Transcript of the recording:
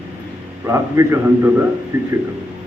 ಪ್ರಾಥಮಿಕ ಹಂತದ ಶಿಕ್ಷಕರು.